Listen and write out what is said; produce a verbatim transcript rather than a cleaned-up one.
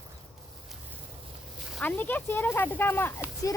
అందుకే చీర కట్టుకామా చీర.